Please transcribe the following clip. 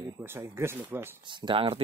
Ini bahasa Inggris loh, Bos. Nggak ngerti.